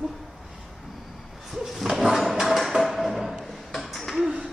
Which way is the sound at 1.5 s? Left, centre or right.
Centre.